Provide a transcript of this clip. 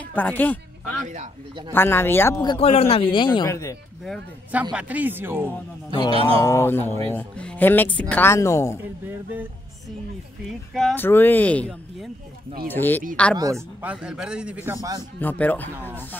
¿Para qué? Para Navidad. Para Navidad, ¿por qué color navideño? Verde. Verde. San Patricio. No, no, no. No, no. Es mexicano. El verde significa Tree. Medio ambiente. Sí, árbol. Paz. El verde significa paz. No, pero. No.